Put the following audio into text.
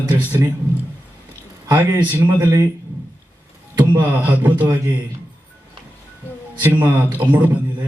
ತಿಳಿಸ್ತೀನಿ. ಹಾಗೆ ಈ ಸಿನಿಮಾದಲ್ಲಿ ತುಂಬ ಅದ್ಭುತವಾಗಿ ಸಿನಿಮಾ ಮೂಡಿ ಬಂದಿದೆ.